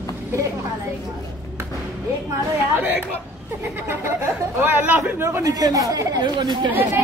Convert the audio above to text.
एक मारो, एक मारो, एक मारो यार। अरे एक मारो। ओए अल्लाह हाफिज, मेरे को नहीं खेलना, मेरे को नहीं खेलना।